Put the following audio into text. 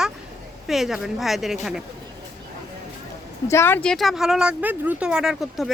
পেয়ে যাবেন ভাইয়াদের এখানে। যার যেটা ভালো লাগবে দ্রুত অর্ডার করতে হবে।